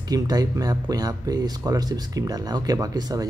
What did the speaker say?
Scheme type में आपको यहाँ पे स्कॉलरशिप स्कीम डालना है। ओके, बाकी सब।